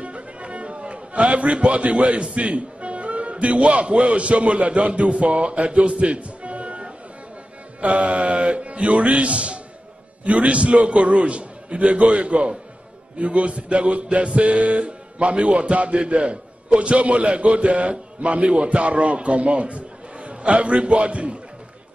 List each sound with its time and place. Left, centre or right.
0.0 s a man's voice: right
7.8 s music: right